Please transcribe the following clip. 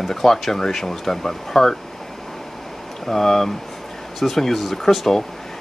The clock generation was done by the part. So this one uses a crystal.